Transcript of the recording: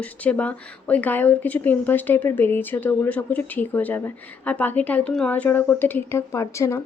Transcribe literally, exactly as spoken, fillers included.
বা ওই গায়ে ওর কিছু পিম্পলস টাইপের বেরিয়েছে, তো ওগুলো সব কিছু ঠিক হয়ে যাবে। আর পাখিটা একদম নড়াচড়া করতে ঠিকঠাক পারছে না।